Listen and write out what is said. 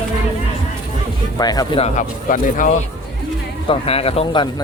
ไปครับพี่น้องครับ ก่อนอื่นเขา ต้องหากระทงก่อน